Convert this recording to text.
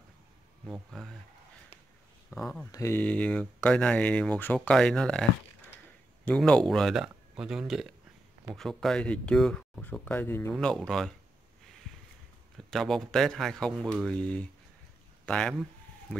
1, 2. Đó, thì cây này một số cây nó đã nhú nụ rồi đó cô chú anh chị. Một số cây thì chưa, một số cây thì nhú nụ rồi. Cho bông Tết 2018.